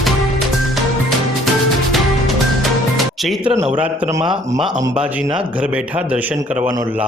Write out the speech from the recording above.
ચૈત્ર નવરાત્રમાં મા અંબાજીના ઘર બેઠા દર્શન કરવાનો લાભ.